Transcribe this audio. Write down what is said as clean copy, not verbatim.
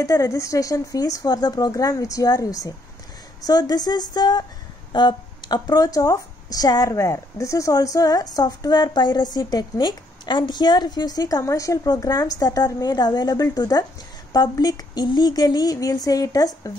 The registration fees for the program which you are using. So this is the approach of shareware. This is also a software piracy technique. And here if you see, commercial programs that are made available to the public illegally, we'll say it as